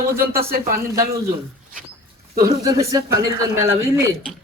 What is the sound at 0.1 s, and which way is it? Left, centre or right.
Speech, right.